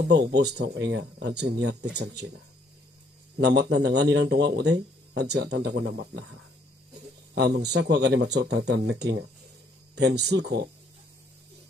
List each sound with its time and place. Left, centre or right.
0.0 s speech: right
3.3 s speech: right